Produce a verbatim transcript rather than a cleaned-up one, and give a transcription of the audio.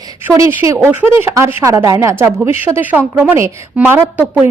শরীর সেই ওষুধে আর সাড়া দেয় না, যা ভবিষ্যতে সংক্রমণে মারাত্মক।